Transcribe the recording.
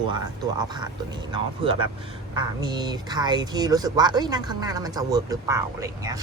ตัว Alphard ตัวนี้เนาะเผื่อแบบ มีใครที่รู้สึกว่าเอ้ยนั่งข้างหน้าแล้วมันจะ work หรือเปล่าอะไรอย่างเงี้ย